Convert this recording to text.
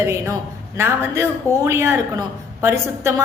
வேணும். நான் வந்து ஹோலியாக இருக்கணும், பரிசுத்தமாக.